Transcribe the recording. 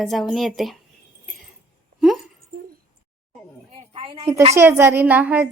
जाऊन येते. हं? इथं शेजारी ना हळद.